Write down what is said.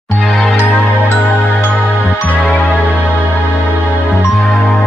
(no speech)